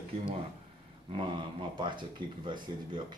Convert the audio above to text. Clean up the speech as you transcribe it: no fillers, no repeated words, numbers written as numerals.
Aqui uma parte aqui que vai ser de